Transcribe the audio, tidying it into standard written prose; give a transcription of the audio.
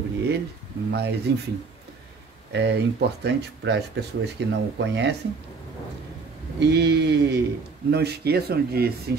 Ele, mas enfim, é importante para as pessoas que não o conhecem. E não esqueçam de se